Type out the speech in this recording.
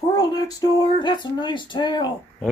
Squirrel next door, that's a nice tail.